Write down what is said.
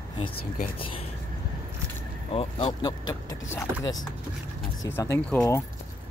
Let's get. Oh, no, no, check this out. Look at this. I see something cool.